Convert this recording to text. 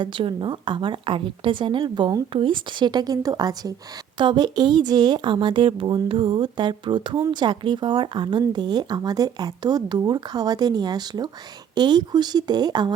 জন্য আমার আরেকটা চ্যানেল বং টুইস্ট, সেটা কিন্তু আছে। তবে এই যে আমাদের বন্ধু তার প্রথম চাকরি পাওয়ার আনন্দে আমাদের এত দূর খাওয়াতে নিয়ে আসলো, এই খুশিতে।